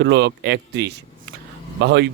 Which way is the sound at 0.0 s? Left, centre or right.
Right.